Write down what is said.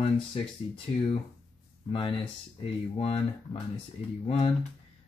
162 minus 81 minus 81.